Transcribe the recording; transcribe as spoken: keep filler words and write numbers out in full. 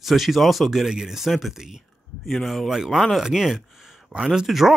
So she's also good at getting sympathy. You know, like Lana, again, Lana's the draw.